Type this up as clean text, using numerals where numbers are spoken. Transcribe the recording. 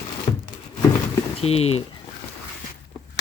ที่